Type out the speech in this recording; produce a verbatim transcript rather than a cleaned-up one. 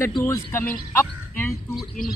The toes coming up into in.